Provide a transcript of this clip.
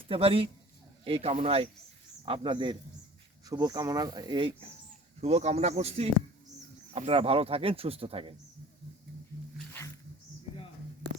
পারি, এই কামনায় আপনাদের শুভকামনা, এই শুভকামনা করছি। আপনারা ভালো থাকেন, সুস্থ থাকেন।